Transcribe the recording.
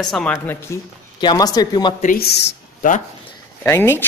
Essa máquina aqui, que é a Masterpiuma 3, tá? Aí nem